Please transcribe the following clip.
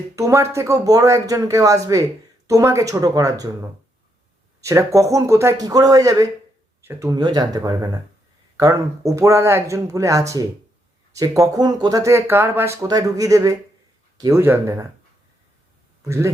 তোমার থেকেও বড় একজন কেউ আসবে তোমাকে ছোট করার জন্য। সেটা কখন কোথায় কি করে হয়ে যাবে সে তুমিও জানতে পারবে না, কারণ ওপরওয়ালা একজন বলে আছে, সে কখন কোথা থেকে কার বাস কোথায় ঢুকিয়ে দেবে কেউ জানবে না, বুঝলে?